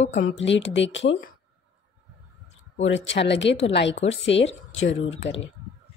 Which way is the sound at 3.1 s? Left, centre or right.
Left.